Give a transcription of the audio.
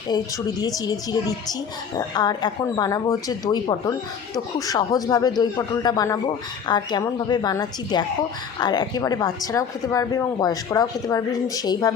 ছুরি দিয়ে চিড়ে চিড়ে দিচ্ছি। আর এখন বানাবো হচ্ছে দই পটল। তো খুব সহজভাবে দই পটলটা বানাবো, আর কেমনভাবে বানাচ্ছি দেখো। আর একেবারে বাচ্চারাও খেতে পারবে এবং বয়স্করাও খেতে পারবে সেইভাবে।